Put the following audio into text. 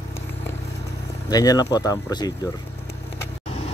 Ganyan lang po tamang procedure.